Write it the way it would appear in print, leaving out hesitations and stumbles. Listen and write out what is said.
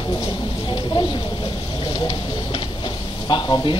Pak, rompinya.